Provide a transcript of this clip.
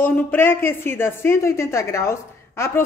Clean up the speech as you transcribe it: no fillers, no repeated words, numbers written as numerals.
Forno pré-aquecido a 180 graus,